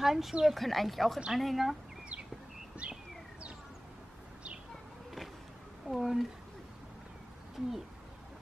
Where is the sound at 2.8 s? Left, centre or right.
Right.